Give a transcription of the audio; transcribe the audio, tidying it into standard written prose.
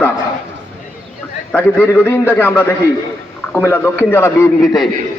তাকে দীর্ঘদিন থেকে আমরা দেখি কুমিল্লা দক্ষিণ জেলা বিএনপিতে।